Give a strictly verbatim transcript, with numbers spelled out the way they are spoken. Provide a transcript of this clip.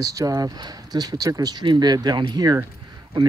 This job, this particular stream bed down here on